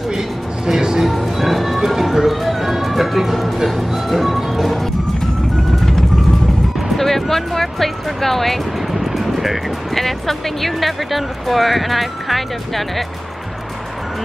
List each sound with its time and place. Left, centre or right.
0.7 s a sound: right
1.0 s music: centre
1.9 s speech: centre
7.0 s speech: centre
8.9 s music: centre
9.9 s speech: centre